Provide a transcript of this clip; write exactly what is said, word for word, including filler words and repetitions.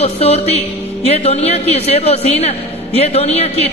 खूबसूरती, ये दुनिया की ज़ेब ज़ीनत, ये दुनिया की।